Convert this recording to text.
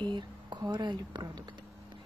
Ir koraļu produkti.